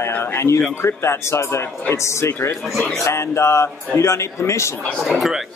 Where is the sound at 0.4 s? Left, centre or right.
Left.